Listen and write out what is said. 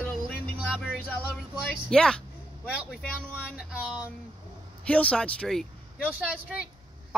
Little lending libraries all over the place? Yeah. Well, we found one on Hillside Street. Hillside Street?